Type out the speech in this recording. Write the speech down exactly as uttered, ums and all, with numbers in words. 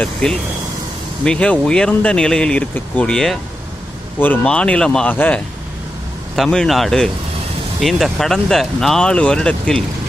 மிக உயர்ந்த நிலையில் இருக்கக்கூடிய ஒரு மாநிலமாக தமிழ்நாடு இந்த கடந்த நாலு வருடத்தில்.